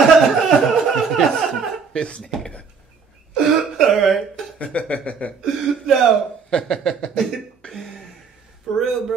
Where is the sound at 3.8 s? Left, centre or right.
Centre.